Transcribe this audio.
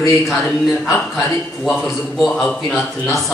ካልድምዕ ኣብ ካሊእ ክዋፈር ዝግብኦ ኣብ ኲናት።